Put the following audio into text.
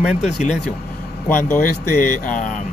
Momento de silencio. Cuando